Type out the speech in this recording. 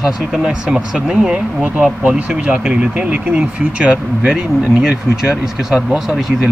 हासिल करना इससे मकसद नहीं है, वो तो आप कॉलेज से भी जाकर ले लेते हैं, लेकिन in future, very near future, इसके साथ बहुत सारी चीज़ें।